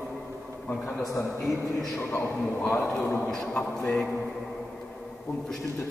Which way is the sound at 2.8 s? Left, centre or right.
Centre.